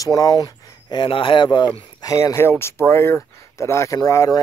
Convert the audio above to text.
One on, and I have a handheld sprayer that I can ride around.